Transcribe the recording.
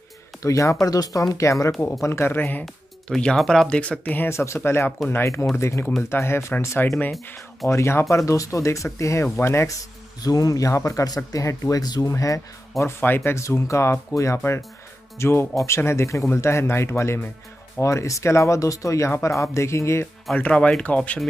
तो यहाँ पर दोस्तों हम कैमरे को ओपन कर रहे हैं। तो यहाँ पर आप देख सकते हैं सबसे पहले आपको नाइट मोड देखने को मिलता है फ्रंट साइड में। और यहाँ पर दोस्तों देख सकते हैं 1x zoom यहाँ पर कर सकते हैं, 2x zoom है और 5x zoom का आपको यहाँ पर जो ऑप्शन है देखने को मिलता है नाइट वाले में। और इसके अलावा दोस्तों यहाँ पर आप देखेंगे अल्ट्रा वाइड का ऑप्शन भी।